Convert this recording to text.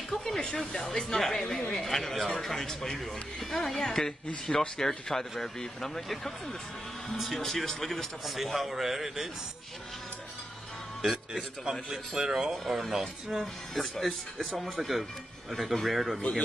Cook in the soup though. It's not rare, rare, rare. I know, that's what we're trying to explain to him. Oh, yeah. Okay, he's all scared to try the rare beef, and I'm like, it cooks in the soup. See this? Look at this stuff on the See how rare it is? Is it completely raw or not? Well, it's almost like a rare to a medium.